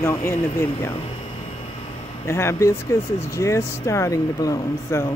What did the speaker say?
Gonna end the video. The hibiscus is just starting to bloom, so.